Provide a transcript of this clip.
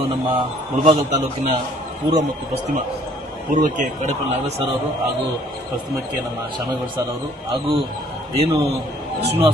ನಮ್ಮ ಮುಳಬಾಗಲ್ ತಾಲೂಕಿನ ಪೂರ್ವ ಮತ್ತು ಪಶ್ಚಿಮ, ಪೂರ್ವಕ್ಕೆ ಕಡಪಲ್ಲಿ ನಾಗರಾಜ್ ಸರ್ ಅವರು ಹಾಗೂ ಪಶ್ಚಿಮಕ್ಕೆ ನಮ್ಮ ಶ್ಯಾಮೇಗೌಡ ಸರ್ ಅವರು ಹಾಗೂ ಏನು ಶ್ರೀನಿವಾಸ್.